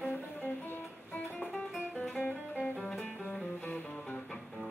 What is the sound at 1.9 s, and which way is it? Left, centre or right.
Music, left.